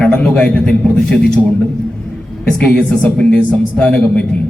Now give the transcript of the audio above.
കടന്നുകയറ്റത്തിൽ പ്രതിഷേധിച്ചുകൊണ്ട് SKSSFന്റെ സംസ്ഥാന കമ്മിറ്റി.